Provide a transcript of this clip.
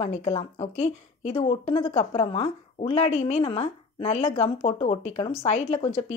பண்ணிக்கலாம். ஓகே, இது ஒட்டுனதுக்கு அப்புறமா உள்ளாடியுமே நம்ம நல்ல கம் போட்டு ஒட்டிக்கணும். சைடில் கொஞ்சம்.